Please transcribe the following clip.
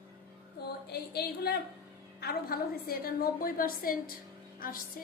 তো এইগুলা আরও ভালো হয়েছে, এটা 90% আসছে।